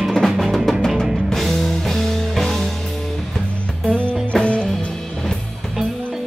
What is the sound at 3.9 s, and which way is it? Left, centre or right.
Music, left.